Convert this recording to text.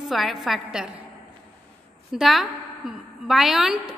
Factor. The buoyant.